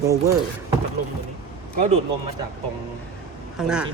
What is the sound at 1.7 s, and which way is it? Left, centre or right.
Speech, centre.